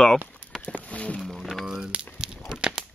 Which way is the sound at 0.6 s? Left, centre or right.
Left.